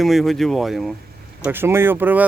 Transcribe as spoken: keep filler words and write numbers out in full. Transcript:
Ми його діваємо. Так що ми його привезли.